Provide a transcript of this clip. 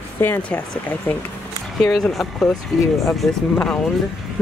Fantastic, I think. Here is an up-close view of this mound.